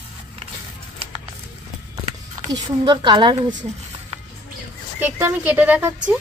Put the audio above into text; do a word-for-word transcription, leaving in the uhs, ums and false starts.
কি সুন্দর কালার হয়েছে। কেকটা আমি কেটে দেখাচ্ছি।